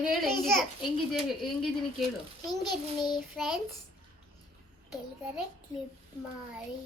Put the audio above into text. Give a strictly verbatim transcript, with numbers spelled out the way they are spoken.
ಹೇಳು, ಹೆಂಗಿದೆ ಹೆಂಗಿದೆ ಹೆಂಗಿದ್ದೀನಿ ಕೇಳು. ಹೆಂಗಿದ್ನಿ ಫ್ರೆಂಡ್ಸ್? ಕೆಳಗಡೆ ಕ್ಲಿಕ್ ಮಾಡಿ.